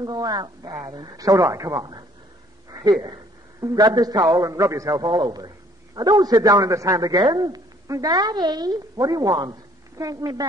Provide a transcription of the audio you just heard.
Go out, Daddy. So do I. Come on. Here. Grab this towel and rub yourself all over. Now, don't sit down in the sand again. Daddy. What do you want? Take me back.